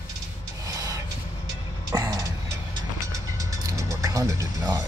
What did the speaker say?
Wakanda did not.